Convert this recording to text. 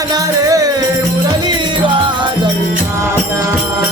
रे Murli वाजविताना.